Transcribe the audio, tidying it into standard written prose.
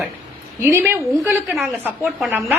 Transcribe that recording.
இனிமே உங்களுக்கு நாங்க சப்போர்ட் பண்ணோம்னா.